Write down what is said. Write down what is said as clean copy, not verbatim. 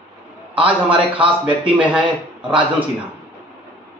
आज हमारे खास व्यक्ति में हैं राजन सिन्हा।